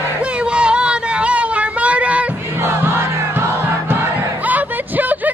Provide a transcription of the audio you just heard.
We will honor all our martyrs. We will honor all our martyrs. All the children.